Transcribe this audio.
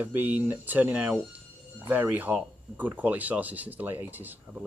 They've been turning out very hot, good quality sauces since the late 80s, I believe.